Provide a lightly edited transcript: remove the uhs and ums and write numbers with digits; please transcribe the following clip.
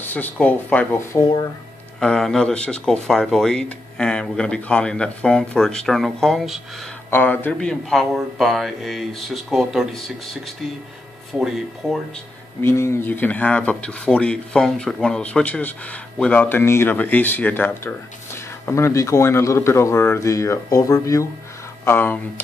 Cisco 504, another Cisco 508, and we're going to be calling that phone for external calls. They're being powered by a Cisco 3660 48 ports, meaning you can have up to 48 phones with one of those switches without the need of an AC adapter. I'm going to be going a little bit over the overview.